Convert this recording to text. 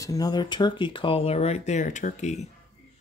Another turkey caller right there, turkey.